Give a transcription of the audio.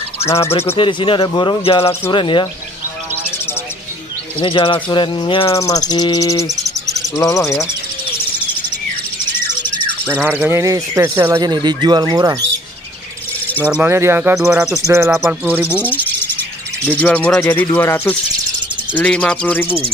Nah, berikutnya di sini ada burung jalak suren ya. Ini jalak surennya masih loloh ya. Dan harganya ini spesial aja nih, dijual murah. Normalnya di angka 280.000, dijual murah jadi 250.000.